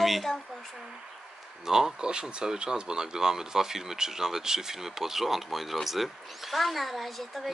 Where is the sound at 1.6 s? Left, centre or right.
Centre.